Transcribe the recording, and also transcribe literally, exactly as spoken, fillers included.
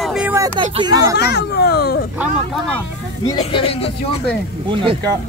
Vivo esta accidente. Vamos. Cama, cama. Mire qué bendición, ve. Una acá.